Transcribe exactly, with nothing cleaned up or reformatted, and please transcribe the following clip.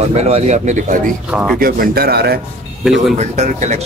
Normal वाली आपने दिखा दी। हाँ। क्योंकि अब विंटर आ रहा है, बिल्कुल। Winter collection.